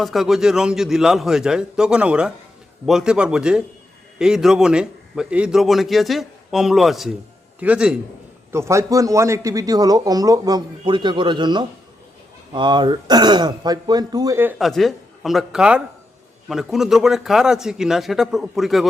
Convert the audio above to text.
কাগজের রং যদি লাল হয়ে যায়, তখন আমরা বলতে পারবো যে এই দ্রবণে বা এই দ্রবণে কি আছে? অম্ল আছে। ঠিক আছে? তো 5.1 অ্যাক্টিভিটি হলো অম্ল পরীক্ষা করার জন্য। আর 5.2 এ আছে আমরা ক্ষার, মানে কোনো দ্রবণে ক্ষার আছে কি না সেটা পরীক্ষা।